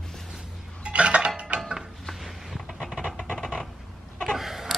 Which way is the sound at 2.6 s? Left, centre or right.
Centre.